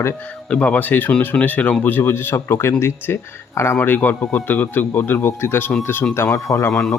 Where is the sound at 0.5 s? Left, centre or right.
Centre; by 3.8 s left.